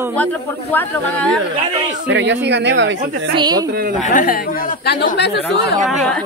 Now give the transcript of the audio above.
4x4 van a dar. Pero yo sí gané, va a ver. Sí. Ganó un beso suyo.